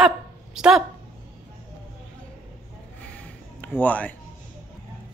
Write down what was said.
Stop! Stop! Why?